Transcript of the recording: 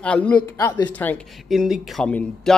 A look at this tank in the coming days.